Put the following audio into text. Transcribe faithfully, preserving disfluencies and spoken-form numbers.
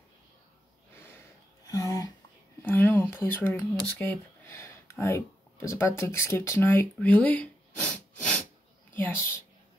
Oh, I know a place where we can escape. I was about to escape tonight. Really? Yes.